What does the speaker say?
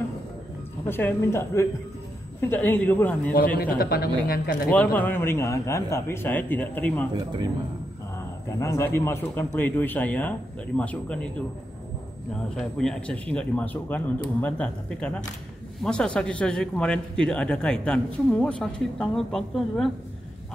Maka saya minta duit, minta yang 3 bulan. Walaupun itu terpandang meringankan tadi. Walaupun meringankan, tapi saya tidak terima. Tidak terima. Nah, karena nggak dimasukkan pledoi saya, nggak dimasukkan itu. Nah, saya punya eksepsi nggak dimasukkan untuk membantah, tapi karena masa saksi-saksi kemarin tidak ada kaitan, semua saksi tanggal waktu.